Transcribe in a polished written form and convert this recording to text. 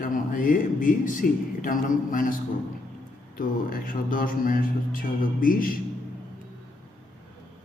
ABC, এটা আমরা minus করব। তো 110 মাইনাস হচ্ছে হলো 20।